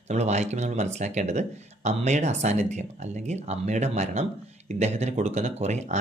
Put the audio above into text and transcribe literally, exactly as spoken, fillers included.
നമ്മൾ വായിക്കുമ്പോൾ നമ്മൾ മനസ്സിലാക്കേണ്ടത് അമ്മയുടെ അസാന്നിധ്യം അല്ലെങ്കിൽ അമ്മയുടെ മരണം ഇദ്ദേഹത്തിന് കൊടുക്കുന്ന കുറേ.